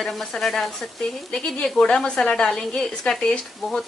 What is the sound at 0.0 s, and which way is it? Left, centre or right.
Speech, centre.